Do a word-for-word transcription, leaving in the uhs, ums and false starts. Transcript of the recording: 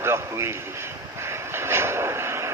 Doc Willie.